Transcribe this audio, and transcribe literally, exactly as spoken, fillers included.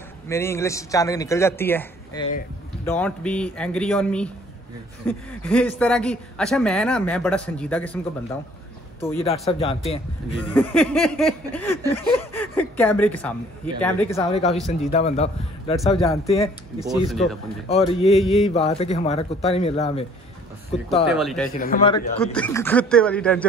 मेरी इंग्लिश अचानक निकल जाती है, don't be angry on me इस तरह की। अच्छा मैं ना मैं बड़ा संजीदा किस्म का बंदा हूँ, तो ये डॉक्टर साहब जानते हैं कैमरे के सामने, ये कैमरे के सामने काफ़ी संजीदा बंदा हूँ, डॉक्टर साहब जानते हैं इस चीज़ को। और ये यही बात है कि हमारा कुत्ता नहीं मिल रहा हमें, कुत्ता कुत्ते वाली टेंशन हमारे कुत्ते कुत्ते वाली टेंशन।